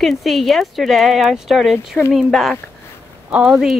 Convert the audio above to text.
You can see yesterday I started trimming back all the